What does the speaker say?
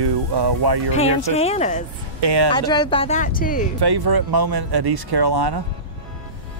While you were here. Pantana's. And I drove by that too. Favorite moment at East Carolina?